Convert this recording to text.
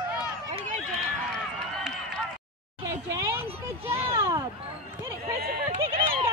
Way to go, James. Go, James. Good job. Get it, Christopher. Kick it in,